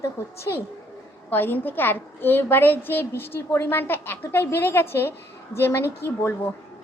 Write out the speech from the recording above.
তো হচ্ছেই কয়দিন থেকে। আর এবারে যে বৃষ্টির পরিমাণটা এতটাই বেড়ে গেছে যে মানে কি বলবো।